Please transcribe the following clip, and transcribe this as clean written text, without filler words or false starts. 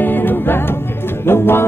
Around the